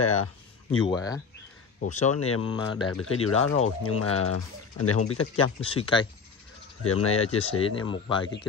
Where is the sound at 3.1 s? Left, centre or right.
Left.